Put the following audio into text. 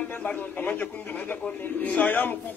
A maŋ ke kundiŋ ti de. Saayaa mu kuu.